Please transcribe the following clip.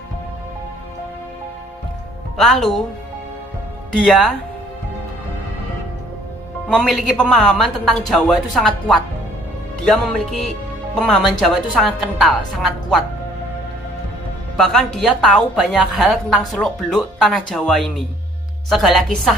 Lalu dia memiliki pemahaman tentang Jawa itu sangat kuat. Dia memiliki pemahaman Jawa itu sangat kental, sangat kuat. Bahkan dia tahu banyak hal tentang seluk-beluk tanah Jawa ini. Segala kisah.